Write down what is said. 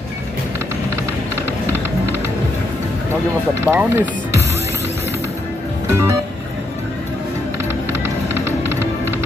Now give us a bonus.